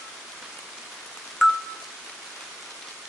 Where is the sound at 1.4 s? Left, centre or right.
Centre.